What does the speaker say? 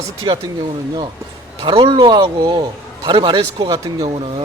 아스티 같은 경우는요, 바롤로하고 바르바레스코 같은 경우는